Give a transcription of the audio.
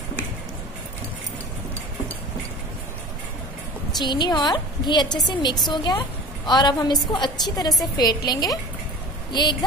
चीनी और घी अच्छे से मिक्स हो गया है और अब हम इसको अच्छी तरह से फेंट लेंगे। ये एकदम।